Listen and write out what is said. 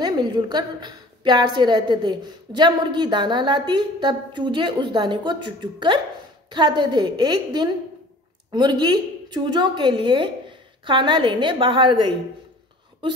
मिलजुल कर प्यार से रहते थे। जब मुर्गी दाना लाती तब चूजे उस दाने को चुग चुग कर खाते थे। एक दिन मुर्गी चूजों के लिए खाना लेने बाहर गई।